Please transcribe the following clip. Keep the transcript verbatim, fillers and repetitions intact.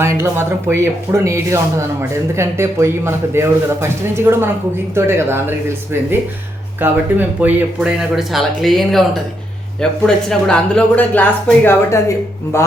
మా ఇంట్లో మాత్రం పొయ్యి ఎప్పుడు నీట్గా ఉంటుంది అనమాట. ఎందుకంటే పొయ్యి మనకు దేవుడు కదా. ఫస్ట్ నుంచి కూడా మనం కుకింగ్ తోటే కదా అందరికీ తెలిసిపోయింది. కాబట్టి మేము పొయ్యి ఎప్పుడైనా కూడా చాలా క్లీన్గా ఉంటుంది ఎప్పుడు వచ్చినా కూడా. అందులో కూడా గ్లాస్ పొయ్యి కాబట్టి అది బాగా.